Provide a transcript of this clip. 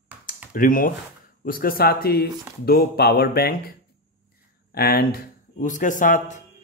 Remote, उसके साथ ही दो power bank and उसके साथ।